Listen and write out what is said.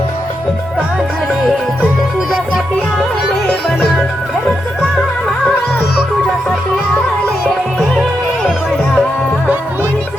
कान्हा रे, तुझ्यासाठी आले वनात. खरंच कान्हा, तुझ्यासाठी आले वनात. मुळीच.